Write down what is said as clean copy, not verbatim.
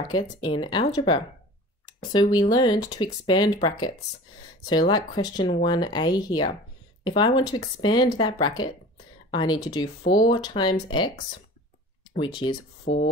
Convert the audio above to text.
Brackets in algebra. So we learned to expand brackets. So like question 1A here, if I want to expand that bracket, I need to do 4 times x, which is 4.